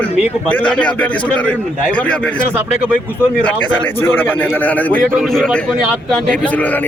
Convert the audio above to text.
మీకు బంద్ అన్ని అప్డేట్ చేసుకుంటారు. డ్రైవర్ సపరేట్గా పోయి కూర్చొని మీరు ఘట్కేసర్లో హెచ్పి కూడా బంద్ అయిందా లేదా అనేది మీరు ఇప్పుడు పోయేటోళ్ళు మీరు పట్టుకొని ఆపుతా అంటే ఈపీసీలో కానీ.